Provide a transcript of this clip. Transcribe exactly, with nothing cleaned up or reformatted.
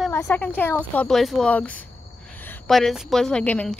My second channel is called Blaze Vlogs, but it's Blaze Gaming.